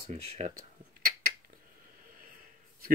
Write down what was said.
And shit.